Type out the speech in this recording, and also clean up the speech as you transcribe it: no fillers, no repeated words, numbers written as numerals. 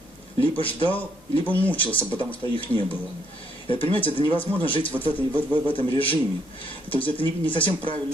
Либо ждал, либо мучился, потому что их не было. Понимаете, это невозможно жить вот в этом режиме. То есть это не совсем правильно.